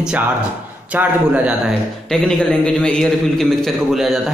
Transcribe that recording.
Charge बोला जाता है। टेक्निकल लैंग्वेज में एयर फ्यूल के मिक्सचर को बोला जाता है।